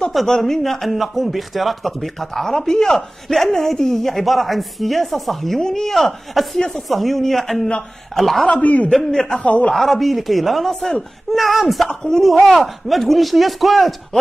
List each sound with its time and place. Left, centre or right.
0.3 s a man's voice: centre
8.5 s a man's voice: left
8.9 s speech: centre
9.4 s a man's voice: left
9.8 s a man's voice: centre
11.9 s speech: centre
12.2 s a man's voice: centre